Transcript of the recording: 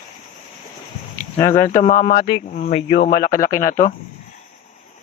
Ayan, ganito mga kamatik, medyo malaki-laki na to.